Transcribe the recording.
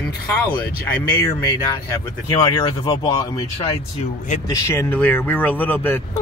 In college, I may or may not have with the came out here with the football and we tried to hit the chandelier. We were a little bit